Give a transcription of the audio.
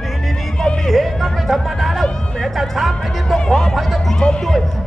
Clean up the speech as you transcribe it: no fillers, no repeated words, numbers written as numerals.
ดีๆก็มีเฮครับไม่ธรรมดาแล้วแหมจะช้าไปนิดต้องขออภัยท่านผู้ชมด้วย